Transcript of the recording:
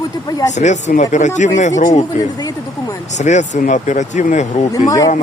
Будете пояснювати. Следственно-оперативной Так ви нам поясніть, чому ви не групі. Надаєте документи? Следственно-оперативной группе Немає я.